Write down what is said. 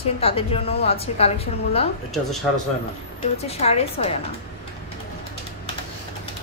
তাদের জন্য আছে কালেকশনগুলো। এটা হচ্ছে 6.5 আনা। এটা হচ্ছে 6.5 আনা।